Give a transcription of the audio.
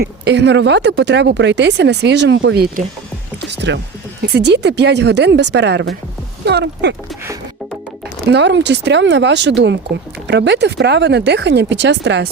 Ігнорувати потребу пройтися на свіжому повітрі. Стрьом. Сидіти 5 годин без перерви. Норм. Норм чи стрьом, на вашу думку? Робити вправи на дихання під час стресу.